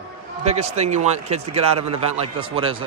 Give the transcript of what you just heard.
Biggest thing you want kids to get out of an event like this, what is it?